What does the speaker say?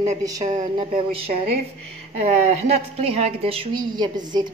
النبوي الشريف. هنا تطليها هكذا شوية بالزيت.